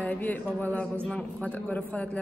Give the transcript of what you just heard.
Әби бабайларыбызның гореф-гадәтләрен.